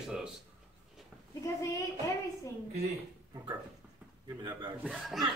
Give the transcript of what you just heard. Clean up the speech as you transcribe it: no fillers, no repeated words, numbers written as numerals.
Those? Because they ate everything. Okay. Give me that bag.